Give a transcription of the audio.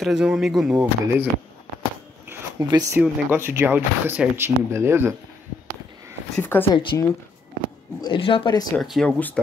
Trazer um amigo novo, beleza? Vamos ver se o negócio de áudio fica certinho, beleza? Se ficar certinho, ele já apareceu aqui, é o Gustavo.